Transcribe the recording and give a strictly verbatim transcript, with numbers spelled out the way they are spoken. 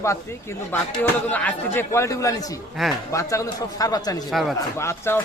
বাড়তি, কিন্তু বাড়তি হলো কিন্তু আজকে যে কোয়ালিটি গুলো নিচ্ছি, হ্যাঁ বাচ্চা কিন্তু সব সার বাচ্চা নিচ্ছি। ষাঁড় বাচ্চা। বাচ্চা।